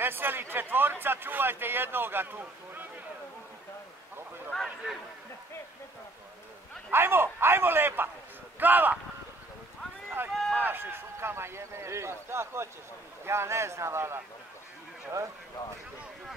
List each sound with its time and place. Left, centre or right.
0.0 s a man's voice: right
4.5 s a sound: centre
6.9 s a man's voice: right
10.3 s run: centre
10.6 s a man's voice: right